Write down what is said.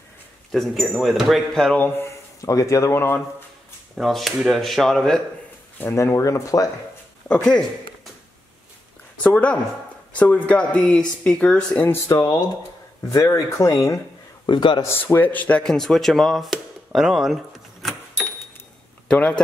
Doesn't get in the way of the brake pedal. I'll get the other one on and I'll shoot a shot of it, and then we're going to play. Okay, so we're done. So we've got the speakers installed, very clean. We've got a switch that can switch them off and on. Don't have to